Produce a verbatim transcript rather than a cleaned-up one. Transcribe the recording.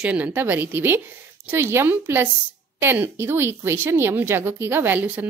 ಅಂತ ಬರಿತೀವಿ. So M plus ten ಇದು ಈಕ್ವೇಶನ್. ಎಂ ಜಾಗಕ್ಕೆ ಈಗ ವ್ಯಾಲ್ಯೂಸ್ ಅನ್ನ.